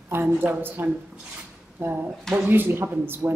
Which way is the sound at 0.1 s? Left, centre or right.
Right.